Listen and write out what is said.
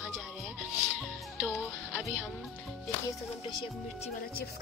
जा रहे हैं। तो अभी हम देखिए सोनम टेशी अब मिर्ची वाला चिप्स।